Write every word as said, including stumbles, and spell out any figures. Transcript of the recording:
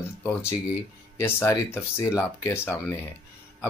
पहुंची गई, यह सारी तफसील आपके सामने है। अब।